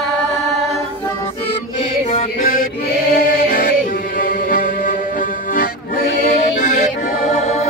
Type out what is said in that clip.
Сильнее свирепее. Мы не.